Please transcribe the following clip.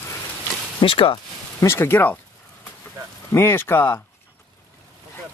Мишка, Мишка, get out. Мишка.